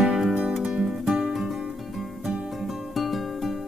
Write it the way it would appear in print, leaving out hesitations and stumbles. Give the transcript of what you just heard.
(no speech)